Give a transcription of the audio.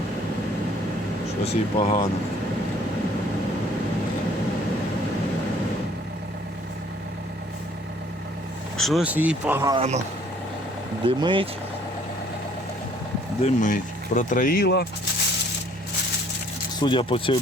Щось їй погано. Щось їй погано. Димить. Димить. Протроїла. Судя по цій.